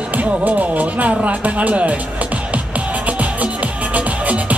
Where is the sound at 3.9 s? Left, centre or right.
Right.